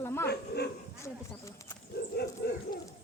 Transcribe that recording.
சாப்பிடலாமா? சரி, போய் சாப்பிடலாம்.